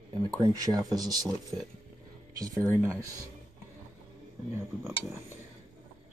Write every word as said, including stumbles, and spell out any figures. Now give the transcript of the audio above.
And the crankshaft is a slip fit, which is very nice. Very happy about that.